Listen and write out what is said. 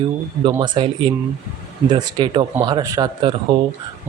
You domicile in the state of Maharashtra? तर हो.